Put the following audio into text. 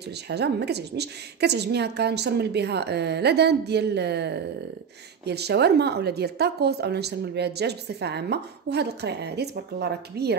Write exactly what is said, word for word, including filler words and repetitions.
ولا شي حاجة، ما كتعجبنيش. كتعجبني هكا نشرمل بها آه la dinde ديال آه ديال الشاورما اولا ديال التاكوس، اولا نشرمل بها الدجاج بصفة عامة. وهاد القريعه هذه تبارك الله راه كبيرة.